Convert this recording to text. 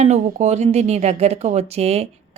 నువ్వు కోరింది నీ దగ్గరకు వచ్చే.